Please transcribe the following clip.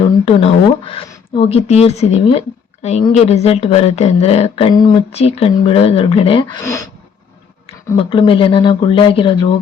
ಉಂಟು, ನಾವು ಹೋಗಿ ತೀರಿಸಿದ್ದೀವಿ. ಹೆಂಗೆ ರಿಸಲ್ಟ್ ಬರುತ್ತೆ ಅಂದರೆ, ಕಣ್ಣು ಮುಚ್ಚಿ ಕಣ್ಣು ಬಿಡೋದ್ರೊಳಗಡೆ ಮಕ್ಳ ಮೇಲೆ ಏನಾನ ಗುಳ್ಳೆ ಆಗಿರೋದು.